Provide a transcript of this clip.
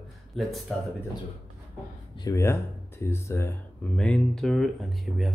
Let's start the video tour. Here we are, this is the main door, and here we have